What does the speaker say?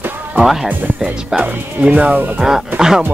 Oh, I had to fetch Fouty. You know, okay. I'm